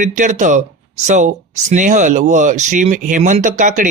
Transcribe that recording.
प्रित्यर्थ सौ स्नेहल व श्री हेमंत काकडे.